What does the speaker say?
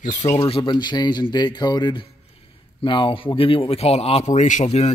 Your filters have been changed and date coded. Now, we'll give you what we call an operational guarantee.